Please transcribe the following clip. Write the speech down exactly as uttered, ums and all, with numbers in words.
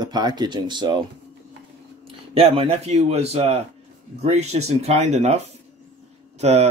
The packaging. So yeah, my nephew was uh, gracious and kind enough to